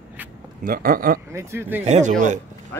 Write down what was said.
No, I need two things. Hands are wet.